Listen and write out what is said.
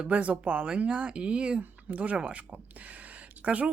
Без опалення і дуже важко. Скажу.